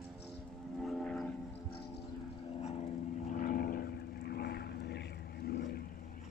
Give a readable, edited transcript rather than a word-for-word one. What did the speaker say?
(no speech)